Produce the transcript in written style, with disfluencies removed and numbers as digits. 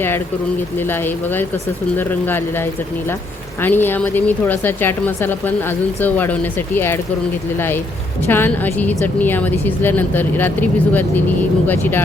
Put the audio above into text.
Add करून घेतलेला आहे. बघा कसं सुंदर रंग आलेला आहे चटणीला. आणि यामध्ये मी थोडासा चाट मसाला पण अजून चव वाढवण्यासाठी ॲड करून घेतलेला आहे. छान अशी ही चटणी यामध्ये शिजल्यानंतर रात्री भिजू घातलेली ही मुगाची डाळ.